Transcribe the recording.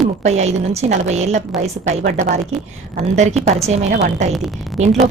35 నుంచి 40 ఏళ్ల వయసు పైబడ్డ వారికి అందరికీ పరిచయమైన వంట ఇది. ఇంట్లో.